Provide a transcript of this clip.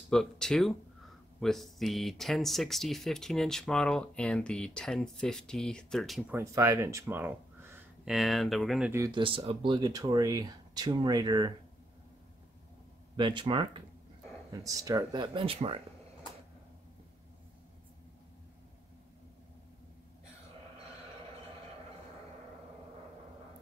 Book 2 with the 1060 15-inch model and the 1050 13.5-inch model. And we're going to do this obligatory Tomb Raider benchmark and start that benchmark.